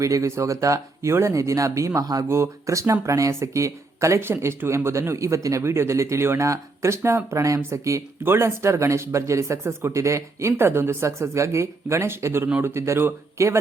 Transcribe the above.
ವಿಡಿಯೋಗೆ ಸ್ವಾಗತ. ಏಳನೇ ದಿನ ಭೀಮಾ ಹಾಗೂ ಕೃಷ್ಣಂ ಪ್ರಣಯ ಸಖಿ ಕಲೆಕ್ಷನ್ ಎಷ್ಟು ಎಂಬುದನ್ನು ಇವತ್ತಿನ ವಿಡಿಯೋದಲ್ಲಿ ತಿಳಿಯೋಣ. ಕೃಷ್ಣ ಪ್ರಣಯಂ ಸಖಿ ಗೋಲ್ಡನ್ ಸ್ಟಾರ್ ಗಣೇಶ್ ಭರ್ಜರಿ ಸಕ್ಸಸ್ ಕೊಟ್ಟಿದೆ. ಇಂಥದ್ದೊಂದು ಸಕ್ಸಸ್ಗಾಗಿ ಗಣೇಶ್ ಎದುರು ನೋಡುತ್ತಿದ್ದರು. ಕೇವಲ.